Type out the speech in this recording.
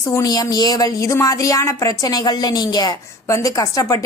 சூனியம், ஏவல் இது மாதிரியான பிரச்சனைகள்ல நீங்க வந்து கஷ்டப்பட்டு.